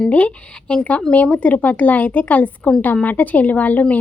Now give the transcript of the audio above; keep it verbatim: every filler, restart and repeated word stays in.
ఇంకా మేము తిరుపతిలో అయితే కలుసుకుంటాం అన్నమాట, చెల్లి వాళ్ళు మేము.